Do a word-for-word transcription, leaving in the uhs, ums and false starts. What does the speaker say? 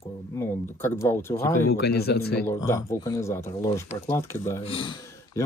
Ну, как два утюга. Типа и вот между ними вулканизации. Ложишь- да, вулканизатор. Ложишь прокладки, да. И я.